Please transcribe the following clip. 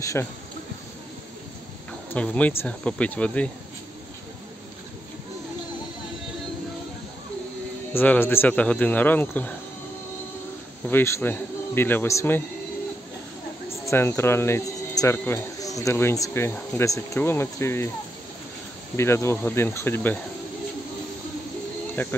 Ще вмиться, попить води. Зараз 10 година ранку. Вийшли біля 8 з центральної церкви з Долинської, 10 кілометрів і біля 2 годин ходьби. Якось.